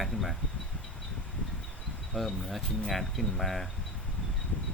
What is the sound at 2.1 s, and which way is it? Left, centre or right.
Speech, centre.